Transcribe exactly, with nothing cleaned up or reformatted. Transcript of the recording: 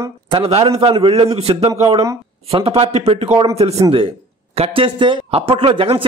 తన దారిని తాను వెళ్లేందుకు సిద్ధం కావడం, సొంత పార్టీ పెట్టుకోవడం తెలిసిందే. కట్ చేస్తే అప్పట్లో జగన్.